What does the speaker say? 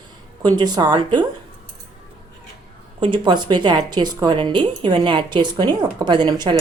కొంచెం సాల్ట్, కొంచెం పసుపు అయితే యాడ్ చేసుకోవాలండి. ఇవన్నీ యాడ్ చేసుకొని ఒక 10 నిమిషాలు.